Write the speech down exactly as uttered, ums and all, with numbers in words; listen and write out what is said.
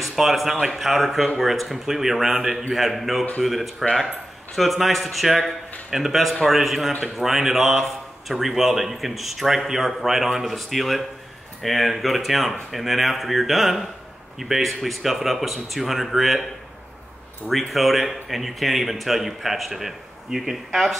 Spot. It's not like powder coat where it's completely around it. You have no clue that it's cracked. So it's nice to check. And the best part is you don't have to grind it off to re-weld it. You can strike the arc right onto the Steelit and go to town. And then after you're done, you basically scuff it up with some two hundred grit, recoat it, and you can't even tell you patched it in. You can absolutely